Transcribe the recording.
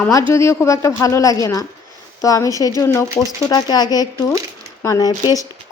আমার যদিও খুব একটা ভালো লাগে না, তো আমি সেই জন্য পোস্তটাকে আগে একটু মানে পেস্ট।